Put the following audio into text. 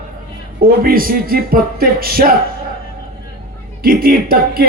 ओबीसीची प्रत्यक्षात किती टक्के?